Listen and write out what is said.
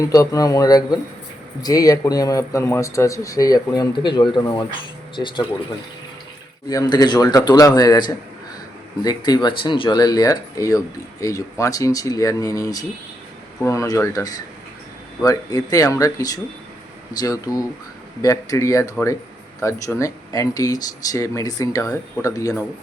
কিন্তু আপনারা মনে রাখবেন, যেই অ্যাকোয়ারিয়ামে আপনার মাছটা আছে সেই অ্যাকোয়ারিয়াম থেকে জলটা নেওয়ার চেষ্টা করবেন। অ্যাকোয়ারিয়াম থেকে জলটা তোলা হয়ে গেছে, দেখতেই পাচ্ছেন জলের লেয়ার এই অবধি। এই যে 5 ইঞ্চি লেয়ার নিয়ে নিয়েছি পুরোনো জলটার। এবার এতে আমরা কিছু, যেহেতু ব্যাকটেরিয়া ধরে তার জন্যে অ্যান্টি ইচ যে মেডিসিনটা হয় ওটা দিয়ে নেবো।